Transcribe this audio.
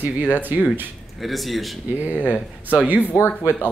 TV, that's huge. It is huge. Yeah. So you've worked with a